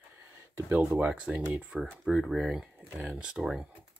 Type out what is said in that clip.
to build the wax they need for brood rearing and storing.